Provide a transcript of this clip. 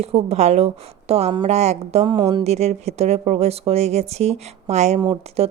খুব ভালো। তো আমরা একদম মন্দিরের ভেতরে প্রবেশ করে গেছি। মায়ের মূর্তি তো।